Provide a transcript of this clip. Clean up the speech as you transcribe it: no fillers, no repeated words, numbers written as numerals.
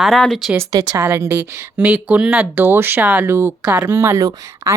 వారాలు చేస్తే చాలండి, మీకున్న దోషాలు కర్మలు.